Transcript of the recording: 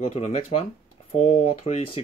Go to the next one, 4, 3, 6.